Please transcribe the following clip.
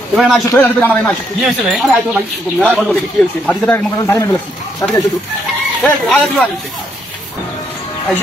এবার না আইসো তো, না না আইসো। কি হইছে ভাই? আরে আইসো ভাই, মেলা কি হইছে? ভাতিজাটা মনে করেন ধারে মেরে লাগছে। তাড়াতাড়ি আইসো তো। এই আয় আয়।